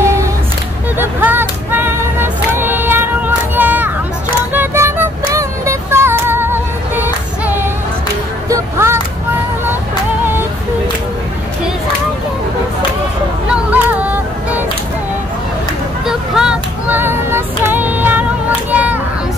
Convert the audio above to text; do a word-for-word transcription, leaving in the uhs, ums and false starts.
The part when I say I don't want, yeah, I'm stronger than I've been before. This is the part when I break free, 'cause I can't resist no more. This is the part when I say I don't want, yeah, I'm